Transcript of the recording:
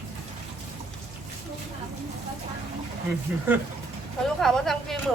ลูกค้าว่าสั่งฝีมือ